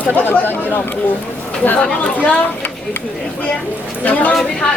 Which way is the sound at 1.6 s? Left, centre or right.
Left.